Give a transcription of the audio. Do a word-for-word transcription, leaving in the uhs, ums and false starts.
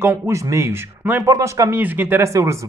Os meios. Não importam os caminhos, o que interessa é o resultado.